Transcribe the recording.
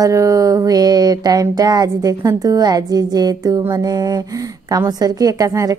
ହୁଏ ଟାଇମ୍ଟା। ଆଜି ଦେଖନ୍ତୁ, ଆଜି ଯେହେତୁ ମାନେ କାମ ସରିକି ଏକା ସାଙ୍ଗରେ।